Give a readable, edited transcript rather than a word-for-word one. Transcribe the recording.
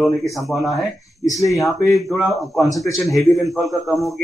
होने की संभावना है, इसलिए यहाँ पे थोड़ा concentration heavy rainfall का कम हो गया।